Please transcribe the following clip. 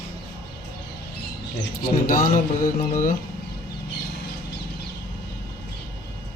ನಿಧಾನ ಬರ್ತೈತೆ ನೋಡೋದು.